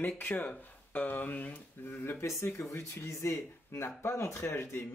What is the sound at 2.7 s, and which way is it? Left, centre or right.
Speech, left.